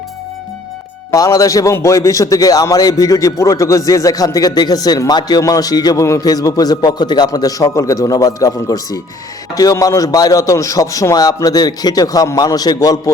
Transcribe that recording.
বাংলাদেশ এবং বহির্বিশ্ব থেকে আমার এই ভিডিওটি পুরোটুকু যে যেখান থেকে দেখেছেন, মাটি ও মানুষ ইউটিউব এবং ফেসবুক পেজের পক্ষ থেকে আপনাদের সকলকে ধন্যবাদ জ্ঞাপন করছি। মাটি ও মানুষ বাইরতন সবসময় আপনাদের খেটে খাওয়া মানুষের গল্প।